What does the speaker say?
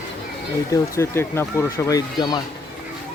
এইটা হচ্ছে টেকনাফ পৌরসভা ঈদগাহ মাঠ।